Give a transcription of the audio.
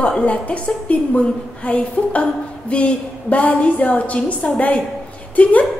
Gọi là các sách tin mừng hay phúc âm vì ba lý do chính sau đây. Thứ nhất,